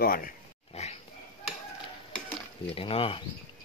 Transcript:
ก่อน อยู่ได้เนาะ